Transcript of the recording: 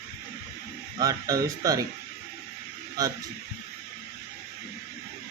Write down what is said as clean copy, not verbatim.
28 तारीख आजची.